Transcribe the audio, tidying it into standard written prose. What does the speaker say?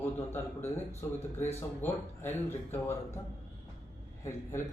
ಅಂತ ಅಂದ್ಕೊಂಡಿದ್ದೀನಿ. So with grace of God I will recover ಅಂತ ಹೇಳಿ.